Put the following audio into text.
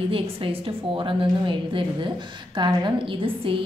ഇത് X raise to 4 എന്നൊന്നും എഴുതരുത്, കാരണം ഇത് സെയിം.